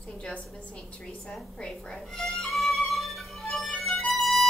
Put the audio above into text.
Saint Joseph and Saint Teresa, pray for us.